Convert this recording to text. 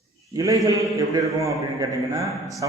இலைகள் எப்படி இருக்கும் அப்படின்னு கேட்டிங்கன்னா,